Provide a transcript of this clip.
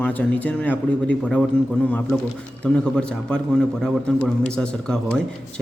5. નીચેની આકૃતિ પરથી પરાવર્તન કોણનું માપ લખો. તમને ખબર છે, આપાત કોણ અને પરાવર્તન કોણ હંમેશા સરખા હોય છે.